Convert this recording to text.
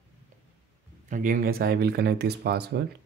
Again guys, I will connect this password.